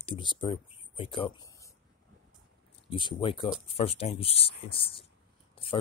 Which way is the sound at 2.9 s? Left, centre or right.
Centre.